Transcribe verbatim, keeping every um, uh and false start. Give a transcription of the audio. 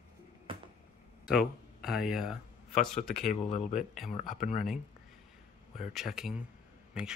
So I uh, fussed with the cable a little bit and we're up and running. We're checking, make sure.